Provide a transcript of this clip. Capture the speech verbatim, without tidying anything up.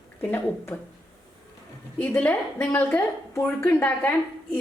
പിന്നെ ഉപ്പ്. ഇതിൽ നിങ്ങൾക്ക് പുഴുക്കുണ്ടാക്കാൻ.